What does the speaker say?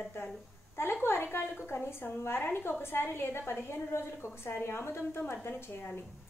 పదార్థాలు. తలకు అరికాళ్లకు కనీసం వారానికి ఒకసారి లేదా 15 రోజులకు ఒకసారి ఆముదంతో మర్దన చేయాలి.